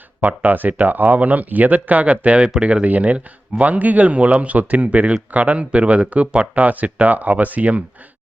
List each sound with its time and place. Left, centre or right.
0.2 s speech: right